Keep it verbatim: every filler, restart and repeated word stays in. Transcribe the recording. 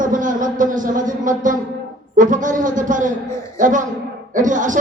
মাধ্যমে সামাজিক মাধ্যম উপকারী হতে পারে এবং এটি আসল।